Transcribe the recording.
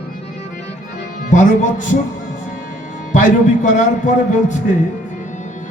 12 বছর পায়রবি করার পরে বলছে,